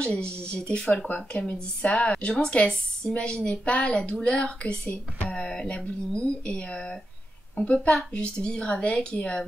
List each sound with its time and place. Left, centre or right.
0.0 s a woman's voice: left
4.8 s speech: left
5.3 s a woman's voice: centre